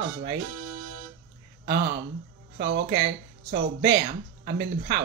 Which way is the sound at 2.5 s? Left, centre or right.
Right.